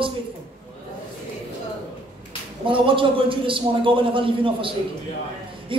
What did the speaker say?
Is faithful. No matter what you're going through this morning, God will never leave you nor forsake you.